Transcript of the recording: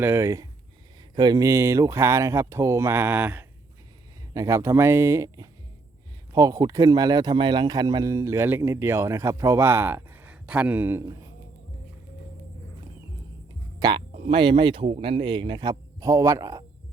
เลย เคยมีลูกค้านะครับ โทรมานะครับทำไม พอขุดขึ้นมาแล้วทำไมหลังคันมันเหลือเล็กนิดเดียวนะครับ เพราะว่าท่าน กะไม่ถูกนั่นเองนะครับ เพราะวัด